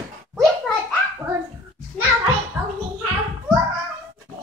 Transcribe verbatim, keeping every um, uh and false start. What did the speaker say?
We put that one. Now I only have one.